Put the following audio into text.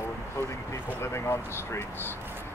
Including people living on the streets.